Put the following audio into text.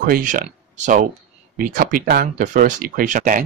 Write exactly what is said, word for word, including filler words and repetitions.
Equation. So we copy down the first equation. Then